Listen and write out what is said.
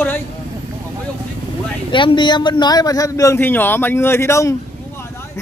Đấy. Mấy ông chính phủ này. Em đi em vẫn nói mà đường thì nhỏ mà người thì đông.